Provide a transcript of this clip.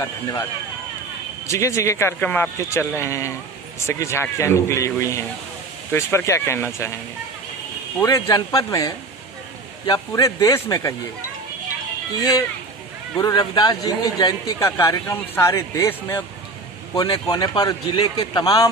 धन्यवाद। जगह जगह कार्यक्रम आपके चल रहे हैं, जैसे कि झांकियाँ निकली हुई हैं, तो इस पर क्या कहना चाहेंगे? पूरे जनपद में या पूरे देश में कहिए कि ये गुरु रविदास जी की जयंती का कार्यक्रम सारे देश में कोने कोने पर जिले के तमाम।